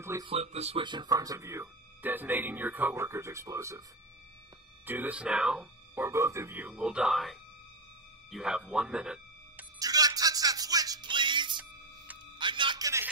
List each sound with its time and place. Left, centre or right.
0.0 s speech: centre
4.8 s speech: centre
8.3 s music: centre